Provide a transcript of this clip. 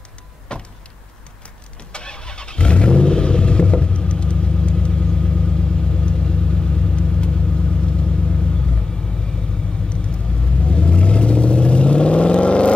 (no speech)